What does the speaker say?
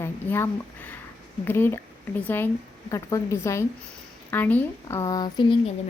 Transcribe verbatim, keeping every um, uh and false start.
ह्या grid design, cutwork design आणि feeling element.